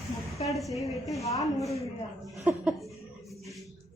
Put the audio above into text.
ముక్కాడు చేయి పెట్టి వా నోరు.